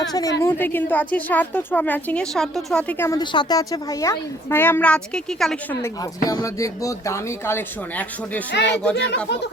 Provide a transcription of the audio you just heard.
আচ্ছা, এই মুহূর্তে কিন্তু আছি সার্থ ছোঁয়া ম্যাচিং এর। সার্থ ছোঁয়া থেকে আমাদের সাথে আছে ভাইয়া। ভাইয়া, আমরা আজকে কি কালেকশন দেখবো? আজকে আমরা দেখব দামি কালেকশন, 100-150 টাকা গজের কাপড়।